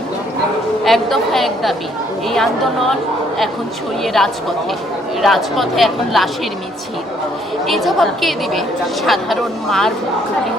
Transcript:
এক দফা এক দাবি, এই আন্দোলন এখন ছড়িয়ে রাজপথে, রাজপথে এখন লাশের মিছিল। এই জবাব কে দিবে? সাধারণ মার বুক খালি।